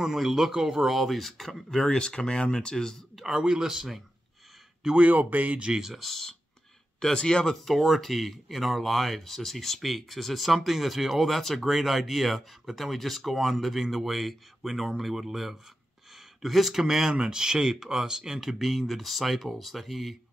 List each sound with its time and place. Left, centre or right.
0.2 s speech: centre
1.9 s speech: left
3.2 s speech: centre
4.9 s speech: right
5.9 s speech: centre
7.2 s speech: left
7.6 s speech: centre
11.2 s speech: centre
11.6 s speech: centre
16.8 s speech: centre
17.1 s speech: right
17.4 s speech: right
18.6 s speech: centre